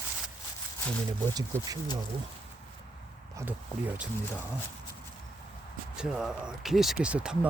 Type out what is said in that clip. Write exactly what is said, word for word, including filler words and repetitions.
내년에 멋진 꽃 피우라고 바둑 뿌려줍니다. 자, 계속해서 탐방.